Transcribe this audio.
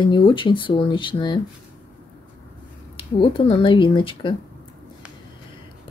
Не очень солнечная. Вот она, новиночка.